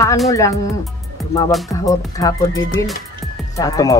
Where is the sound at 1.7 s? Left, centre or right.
Centre.